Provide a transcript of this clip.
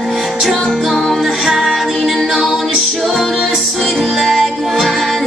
Drunk on the high, leaning on your shoulder, sweet like wine.